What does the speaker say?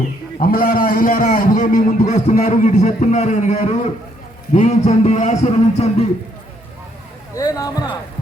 అమ్మలారా అయ్యలారా, ఇదిగో మీ ముందుకు వస్తున్నారు గిడ్డి సత్యనారాయణ గారు. దీవించండి, ఆశీర్వదించండి.